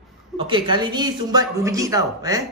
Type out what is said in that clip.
Okey, kali ni sumbat 2 biji tau.